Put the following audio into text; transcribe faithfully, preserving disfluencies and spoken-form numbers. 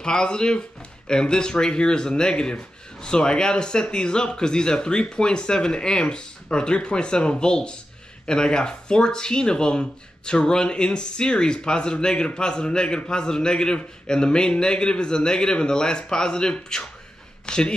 Positive, and this right here is a negative. So I gotta set these up because these are three point seven amps or three point seven volts, and I got fourteen of them to run in series, positive, negative, positive, negative, positive, negative, and the main negative is a negative, and the last positive should